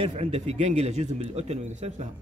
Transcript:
Nerve عنده في ganglia جزء من ال autonomic اسمها.